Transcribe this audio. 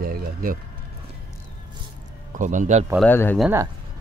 जाएगा। देखो खूब अंदर पड़ा रहेगा ना।